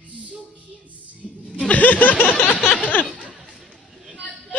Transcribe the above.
Сукин сын.